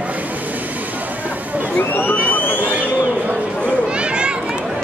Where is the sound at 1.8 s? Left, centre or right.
Left.